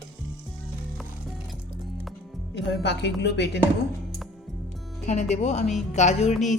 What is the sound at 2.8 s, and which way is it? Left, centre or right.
Speech, left.